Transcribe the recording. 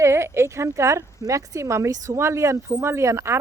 এইখানকার ম্যাক্সিমাম এই সোমালিয়ান ফুমালিয়ান।